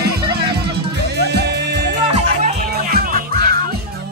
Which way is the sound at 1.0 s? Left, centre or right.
Right.